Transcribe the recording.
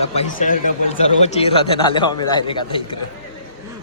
पैसे डबल सर्व इरादे आले आम्ही डायरेक्ट आता इकडे.